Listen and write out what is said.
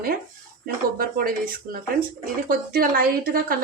నేను కొబ్బరి పొడి తీసుకున్నా ఫ్రెండ్స్. ఇది కొద్దిగా లైట్గా కలర్.